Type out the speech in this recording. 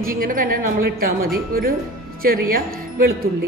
ഇങ്ങനെ തന്നെ നമ്മൾ ഇട്ടാൽ മതി. ഒരു ചെറിയ വെളുത്തുള്ളി.